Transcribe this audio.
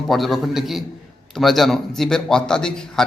পর্যবেক্ষণটি কি? তোমরা জানো, জীবের অত্যাধিক হারে।